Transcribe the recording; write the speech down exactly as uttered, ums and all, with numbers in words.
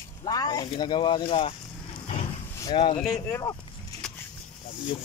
Ayan ang ginagawa nila. Ayan. Dali, dali. Yung